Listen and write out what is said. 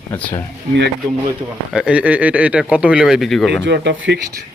আচ্ছা। নিয়ে একদম উড়াইতে পারবেন। এটা কত হইলে ভাই বিক্রি করবেন? এই জোড়াটা ফিক্সড।